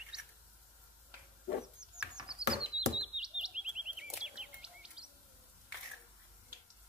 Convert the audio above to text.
(no speech)